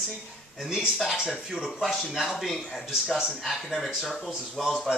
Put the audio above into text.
And these facts have fueled a question now being discussed in academic circles as well as by